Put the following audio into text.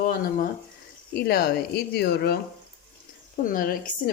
Soğanımı ilave ediyorum. Bunları ikisini.